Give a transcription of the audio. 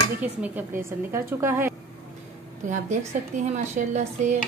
देखिए इसमें क्या प्रेशर निकल चुका है। तो आप देख सकती हैं माशाअल्लाह से।